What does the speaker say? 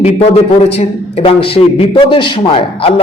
বিপদে পড়েছেন এবং সেই বিপদের সময় আল্লাহ।